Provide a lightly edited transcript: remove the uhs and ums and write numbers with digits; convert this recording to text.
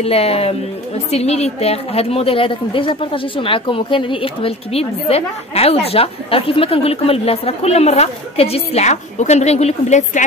Style militaire. هذا الموديل هذا كنت déjà partagé تو معكم وكان عليه إقبال كبير بزاف، عاود جا. راه كيف ما كنقول لكم البنات، راه كل مرة كتجي السلعة، وكنبغي نقول لكم بلي هاد السلعة.